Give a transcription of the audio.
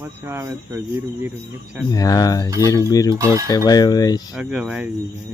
ઓછો આવે તો જીરું બીરું નુકસાન. હા, જીરું બીરું કોઈ કઈ વાયો હોય. અગાઉ આવી જાય.